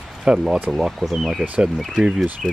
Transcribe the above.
I've had lots of luck with them, like I said in the previous video.